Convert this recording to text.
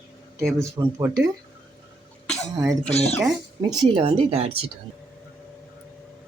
Table spoon போட்டு இது பண்ணியிருக்கேன். மிக்சியில் வந்து இதை அடிச்சிட்டு வந்தேன்.